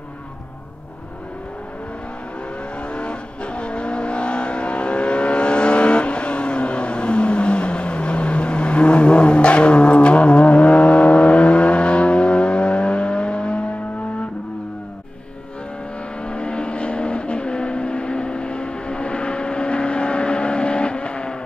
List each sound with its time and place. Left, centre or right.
2.9 s vehicle: left
16.3 s vehicle: left